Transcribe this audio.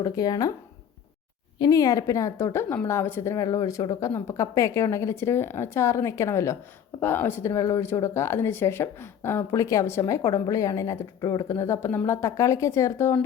കൊടുക്കുകയാണ്. ഇനി ഈ അരപ്പിനകത്തോട്ട് നമ്മൾ ആവശ്യത്തിന് വെള്ളം ഒഴിച്ച് കൊടുക്കുക. നമുക്ക് കപ്പയൊക്കെ ഉണ്ടെങ്കിൽ ഇച്ചിരി ചാറ് നിൽക്കണമല്ലോ, അപ്പോൾ ആവശ്യത്തിന് വെള്ളം ഒഴിച്ച് കൊടുക്കുക. അതിനുശേഷം പുളിക്ക് ആവശ്യമായി കുടംപുളിയാണ് ഇതിനകത്ത് ഇട്ട് കൊടുക്കുന്നത്. അപ്പോൾ നമ്മൾ ആ തക്കാളിക്ക് ചേർത്തുകൊണ്ട്.